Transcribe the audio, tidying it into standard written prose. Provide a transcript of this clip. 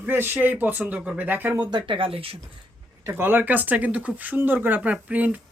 সেই পছন্দ করবে, দেখার মধ্যে একটা কালেকশন। এটা গলার কাজটা কিন্তু খুব সুন্দর করে আপনার প্রিন্ট।